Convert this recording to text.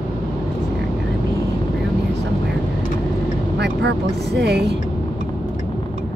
They're gonna be around here somewhere. My purple sea.